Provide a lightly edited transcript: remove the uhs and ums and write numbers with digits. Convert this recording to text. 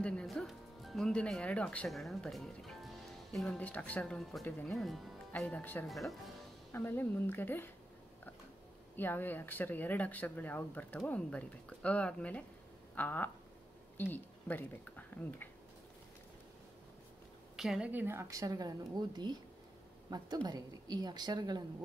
ಮುಂದಿನದು ಮುಂದಿನ ಎರಡು ಅಕ್ಷರಗಳನ್ನು ಬರೆಯಿರಿ. ಇಲ್ಲಿ ಒಂದಿಷ್ಟು ಅಕ್ಷರಗಳನ್ನು ಕೊಟ್ಟಿದ್ದೇನೆ, ಒಂದು 5 ಅಕ್ಷರಗಳು. ಆಮೇಲೆ ಮುಂದ್ಗಡೆ ಯಾವ್ಯಾವ ಅಕ್ಷರ, ಎರಡು ಅಕ್ಷರಗಳು ಯಾವಾಗ ಬರ್ತಾವೋ ಅವ್ನು ಬರಿಬೇಕು. ಅ ಆದಮೇಲೆ ಆ, ಇ ಬರಿಬೇಕು. ಹಾಗೆ ಕೆಳಗಿನ ಅಕ್ಷರಗಳನ್ನು ಓದಿ ಮತ್ತು ಬರೆಯಿರಿ. ಈ ಅಕ್ಷರಗಳನ್ನು.